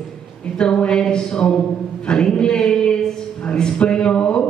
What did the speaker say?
Então, o Erison fala inglês, fala espanhol.